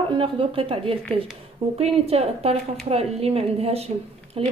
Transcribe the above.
ناخذوا قطع ديال الثلج. وكاين الطريقة الأخرى اللي ما عندهاش، اللي.